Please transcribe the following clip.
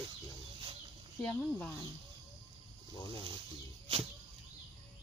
เสียมมันบาน บ่แนวมาตี